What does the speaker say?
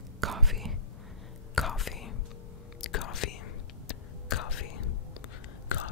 Coffee, coffee, coffee, coffee, coffee.